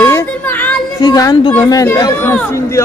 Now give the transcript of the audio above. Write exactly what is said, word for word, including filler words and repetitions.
إيه، تيجي عنده جميع الأحجام.